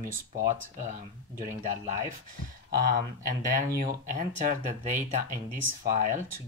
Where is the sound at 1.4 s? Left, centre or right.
Right.